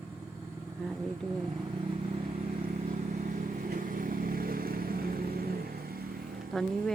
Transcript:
มาเรื่อยๆ ตอนนี้เว